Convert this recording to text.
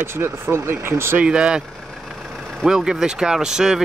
Lighting at the front that you can see there. We'll give this car a service.